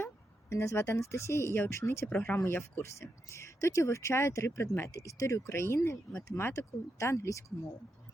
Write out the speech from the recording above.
Мене звати Анастасія, і я учениця програми «Я в курсі». Тут я вивчаю три предмети: історію України, математику та англійську мову.